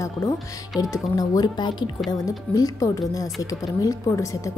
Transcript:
கூட எடுத்துக்கோங்க. நான் ஒரு பேக்கெட் கூட வந்து மில்க் பவுட்ரு வந்து நான் சேர்க்க போகிறேன். மில்க் பவுட்ரு சேர்த்தா.